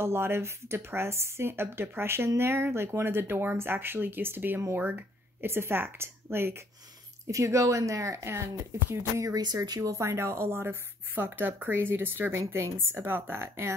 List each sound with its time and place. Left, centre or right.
0.0 s speech: right
7.2 s speech: right
8.3 s speech: right
9.2 s speech: right
9.9 s speech: right
12.4 s speech: right